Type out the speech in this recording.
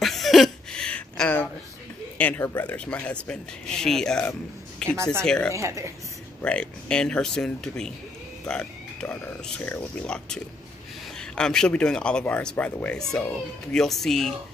And her brothers, my husband. She keeps his hair up. Right. And her soon-to-be goddaughter's hair will be locked too. She'll be doing all of ours, by the way. So you'll see.